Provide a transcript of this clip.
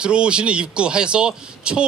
들어오시는 입구 해서 총.